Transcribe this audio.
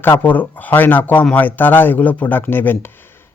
কাপড় হয় না, কম হয়, তারা এগুলো প্রোডাক্ট নেবেন।